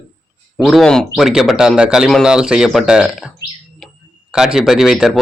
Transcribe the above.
உருவம் பொறிக்கப்பட்ட அந்த களிமண்ணால் செய்யப்பட்ட காட்சி பதிவை தற்போது.